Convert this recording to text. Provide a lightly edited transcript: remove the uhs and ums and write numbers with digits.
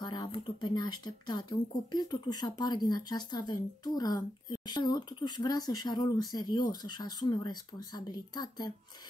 Care a avut-o pe neașteptate. Un copil totuși apare din această aventură și totuși vrea să-și ia rolul în serios, să-și asume o responsabilitate.